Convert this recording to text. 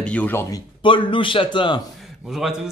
Habillé aujourd'hui, Paul-Loup Chatin. Bonjour à tous.